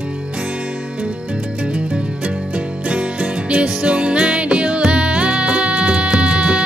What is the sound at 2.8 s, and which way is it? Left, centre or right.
Music, right.